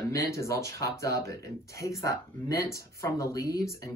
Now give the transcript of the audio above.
The mint is all chopped up. It takes that mint from the leaves and